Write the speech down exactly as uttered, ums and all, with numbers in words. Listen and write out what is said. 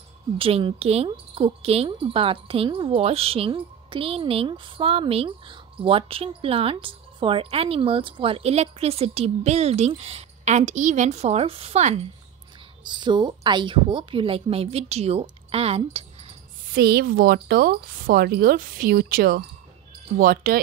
Drinking, cooking, bathing, washing, cleaning, farming, watering plants, for animals, for electricity, building, and even for fun. So I hope you like my video and save water for your future. Water.